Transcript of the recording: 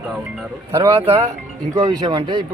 ఉన్నారు. తర్వాత ఇంకో విషయం అంటే ఇప్పుడు.